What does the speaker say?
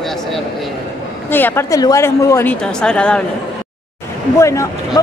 Voy a hacer. No, y aparte el lugar es muy bonito, es agradable. Bueno,